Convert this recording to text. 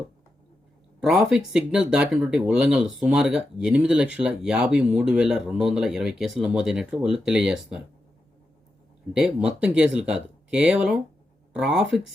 Traffic signal దాటినటువంటి ఉల్లంఘనలు సుమారుగా 8,53,220 కేసులు నమోదైనట్లు వాళ్ళు తెలియజేస్తున్నారు. అంటే మొత్తం కేసులు కాదు, కేవలం ట్రాఫిక్.